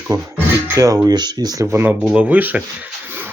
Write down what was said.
Підтягуєш, якщо б вона була вище.